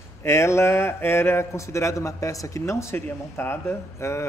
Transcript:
Ela era considerada uma peça que não seria montada.